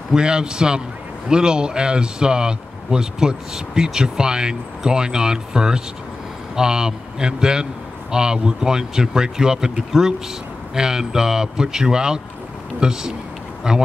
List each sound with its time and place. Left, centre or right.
0.1 s speech: centre